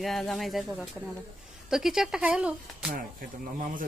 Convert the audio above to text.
জামাই যাইবো কখন আবার। তো কিছু একটা খাইলো? না, খাইতাম না মামা।